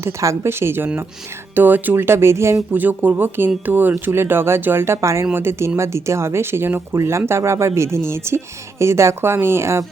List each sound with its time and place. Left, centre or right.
0.0 s speech: right
2.7 s speech: right